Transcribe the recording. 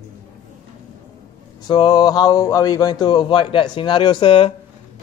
So how are we going to avoid that scenario, sir?